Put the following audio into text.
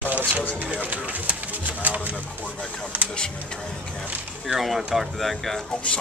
Opportunity after losing out in the quarterback competition in training camp. You're going to want to talk to that guy. Oh,